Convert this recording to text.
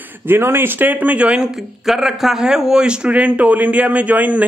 जिन्होंने स्टेट में ज्वाइन कर रखा है वो स्टूडेंट ऑल इंडिया में ज्वाइन।